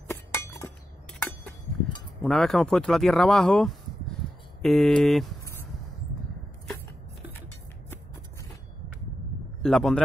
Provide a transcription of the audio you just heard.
Una vez que hemos puesto la tierra abajo, la pondremos.